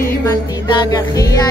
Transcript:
אל תדאג אחי.